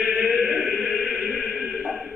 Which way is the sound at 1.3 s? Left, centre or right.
Centre.